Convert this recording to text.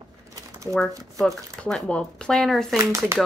workbook, planner thing to go